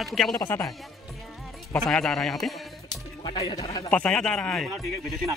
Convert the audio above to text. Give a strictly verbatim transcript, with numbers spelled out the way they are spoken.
आपको क्या बोलते पसाता है, पसाया जा रहा है यहाँ पे, पसाया जा रहा है।